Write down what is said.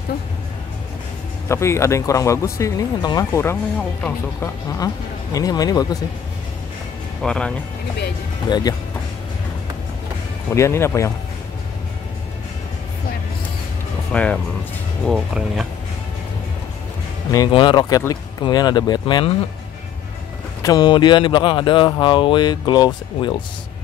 Tuh. Tapi ada yang kurang bagus sih, ini yang tengah kurang ya, aku kurang suka. Ini sama ini bagus sih warnanya. Ini B aja. B aja. Kemudian ini apa yang? Flames. Flames. Wow, keren ya. Ini kemudian Rocket League, kemudian ada Batman. Kemudian di belakang ada HW Gloves Wheels.